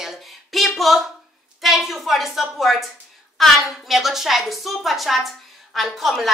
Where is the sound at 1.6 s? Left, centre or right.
Centre.